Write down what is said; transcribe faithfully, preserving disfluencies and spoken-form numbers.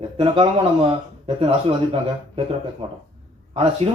எத்தனை காலமாக நம்ம எத்தனை அரசியல் வந்திருக்காங்க, கேட்குறோம், கேட்க மாட்டோம். ஆனால் சினிமா.